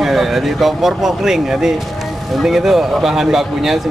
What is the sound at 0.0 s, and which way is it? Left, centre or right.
A man's voice, centre.